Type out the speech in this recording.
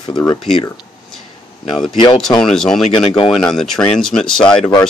For the repeater. Now the PLTone is only going to go in on the transmit side of our